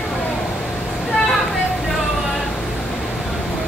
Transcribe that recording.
Stop it, Noah!